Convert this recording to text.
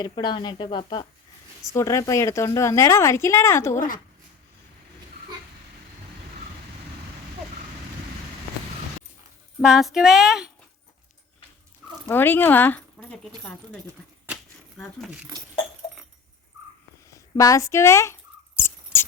ചെരുപ്പിടാനായിട്ട് പപ്പ സ്കൂട്ടറിൽ പോയി എടുത്തോണ്ട് വന്നേടാ. വലിക്കില്ലടാ തൂറ. ബാസ്കുവേ, ഓടിങ്ങ് വാ. ബാസ്കുവേ.